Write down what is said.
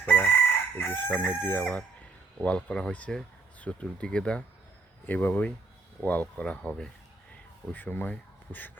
করা। এই যে সামনে দিয়ে আবার ওয়াল করা হয়েছে চতুর্দিকে দা, এভাবেই ওয়াল করা হবে। ওই সময় পুষ্কর।